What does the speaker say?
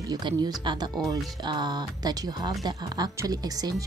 You can use other oils that you have that are actually essential.